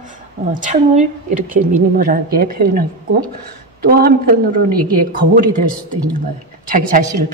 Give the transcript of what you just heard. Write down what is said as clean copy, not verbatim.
창을 이렇게 미니멀하게 표현했고 또 한편으로는 이게 거울이 될 수도 있는 거예요. 자기 자신을.